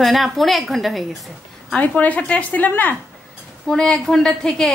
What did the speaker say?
না, 0.75 ঘন্টা হয়ে গেছে। আমি 6:45 আসছিলাম না, 0.75 ঘন্টা থেকে।